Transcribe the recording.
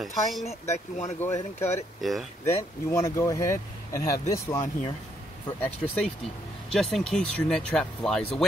Tighten it like you want to go ahead and cut it. Yeah. Then you want to go ahead and have this line here for extra safety, just in case your net trap flies away.